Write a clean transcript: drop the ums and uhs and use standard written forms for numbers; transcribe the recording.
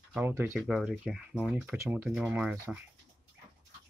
А вот эти гаврики, но у них почему-то не ломаются.